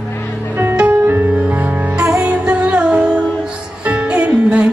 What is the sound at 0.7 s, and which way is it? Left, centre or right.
Music, right.